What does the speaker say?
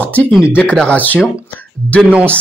Une déclaration dénonçant.